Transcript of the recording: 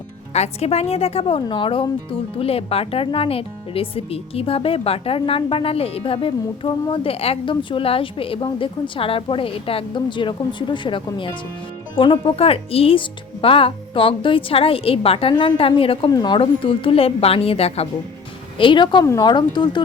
আজকে বানিয়ে দেখাবো নরম তুলতুলে বাটার নানের রেসিপি। কিভাবে বাটার নান বানালে এভাবে মুঠোর মধ্যে একদম চলে আসবে এবং দেখুন ছাড়ার পরে এটা একদম যেরকম ছিল সেরকমই আছে। কোনো প্রকার ইস্ট বা টক দই ছাড়াই এই বাটার নানটা আমি এরকম নরম তুলতুলে বানিয়ে দেখাবো। এই রকম নরম তুলতুলে।